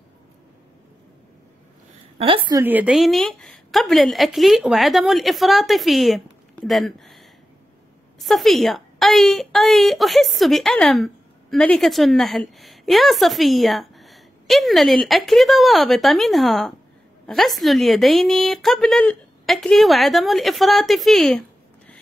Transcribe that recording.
غسل اليدين قبل الأكل وعدم الإفراط فيه. إذن صفية: أي أي أحس بألم. ملكة النحل: يا صفية، إن للأكل ضوابط، منها غسل اليدين قبل الأكل وعدم الإفراط فيه.